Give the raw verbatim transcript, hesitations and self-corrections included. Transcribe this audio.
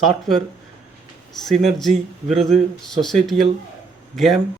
Software synergy விருது, societal game.